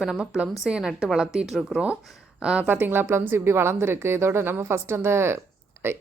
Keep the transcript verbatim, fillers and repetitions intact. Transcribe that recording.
இப்போ நம்ம ப்ளம்ஸையும் நட்டு வளர்த்திட்டு இருக்கிறோம். பார்த்தீங்களா, ப்ளம்ஸ் இப்படி வளர்ந்துருக்கு. இதோட நம்ம ஃபஸ்ட் அந்த